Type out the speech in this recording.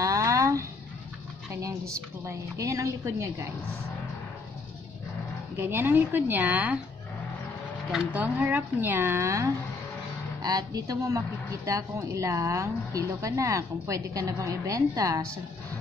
Kanyang display. Ganyan ang likod niya, guys. Ganyan ang likod niya. Ganito ang harap niya. At dito mo makikita kung ilang kilo ka na, kung pwede ka na bang ibenta. So,